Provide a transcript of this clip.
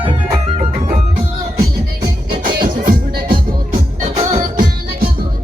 పిల్లగ Venkatesha చూడకపోతుంటవో.